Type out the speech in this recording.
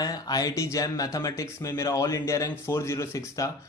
IIT jam mathematics में मेरा all India rank 406 था।